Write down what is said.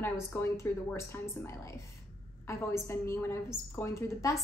I was going through the worst times in my life. I've always been me when I was going through the best.